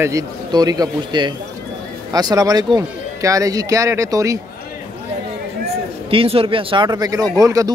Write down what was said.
जी तोरी का पूछते हैं। अस्सलाम वालेकुम, क्या हाल है जी? क्या रेट है तोरी? 300 रुपया, 60 रुपये किलो। गोल कद्दू।